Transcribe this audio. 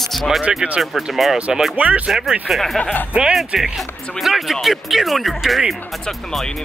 My tickets are for tomorrow, so I'm like, where's everything? Niantic! So we Niantic, get on your game! I took them all. You need